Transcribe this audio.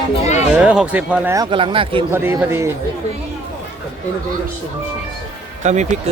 เออ60พอแล้วกำลังน่ากินพอดีพอดี Innovative solutions. เขามีพริกเกลือ